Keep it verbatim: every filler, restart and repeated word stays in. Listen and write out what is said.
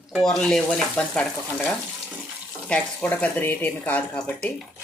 కూరలు లేవు అని ఇబ్బంది పడకుండా, ట్యాక్స్ కూడా పెద్ద రేట్ ఏమి కాదు కాబట్టి.